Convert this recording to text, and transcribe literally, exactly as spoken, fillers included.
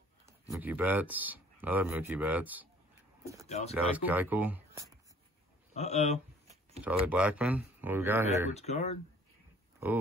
Mookie Betts. Another Mookie Betts. Dallas Dallas, Keuchel. Keuchel. Uh-oh. Charlie Blackmon. What we got here? Backwards card.